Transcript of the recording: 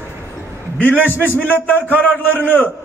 Birleşmiş Milletler kararlarını,